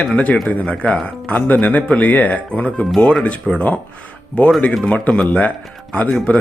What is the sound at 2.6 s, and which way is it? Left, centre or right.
Speech, left.